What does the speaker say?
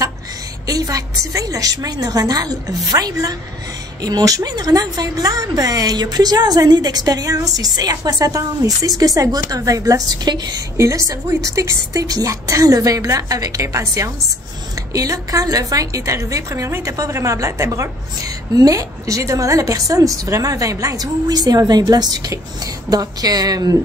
Et il va activer le chemin neuronal vin blanc. Et mon chemin neuronal vin blanc, ben, il y a plusieurs années d'expérience, il sait à quoi s'attendre, il sait ce que ça goûte un vin blanc sucré. Et le cerveau est tout excité, puis il attend le vin blanc avec impatience. Et là, quand le vin est arrivé, premièrement, il n'était pas vraiment blanc, il était brun. Mais j'ai demandé à la personne, c'est vraiment un vin blanc? Il dit oui, c'est un vin blanc sucré. Donc,